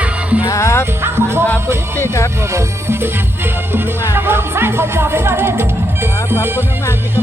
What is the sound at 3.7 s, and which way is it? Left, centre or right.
Music, right.